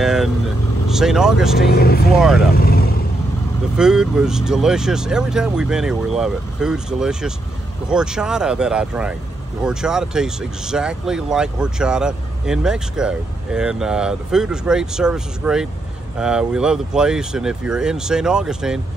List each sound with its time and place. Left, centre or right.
0.0 s vehicle: centre
0.8 s speech: centre
1.6 s speech: left
2.1 s speech: centre
2.5 s vehicle: left
3.7 s speech: centre